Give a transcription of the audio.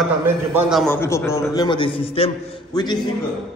Gata, merge banda, am avut o problemă de sistem. Uite, Sică.